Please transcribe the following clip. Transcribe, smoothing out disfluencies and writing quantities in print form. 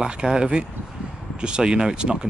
Black out of it, just so you know it's not going